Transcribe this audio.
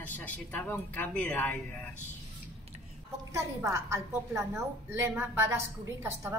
Necessitava un canvi d'aires. A poc d'arribar al Poblenou, l'Emma va descobrir que estava.